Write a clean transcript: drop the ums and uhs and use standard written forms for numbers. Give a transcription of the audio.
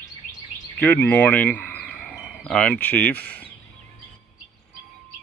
Good morning. I'm Chief.